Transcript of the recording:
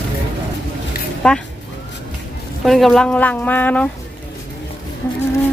ไป เพิ่นกำลังลังมาเนาะ